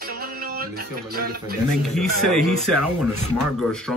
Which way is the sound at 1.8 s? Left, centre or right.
Centre.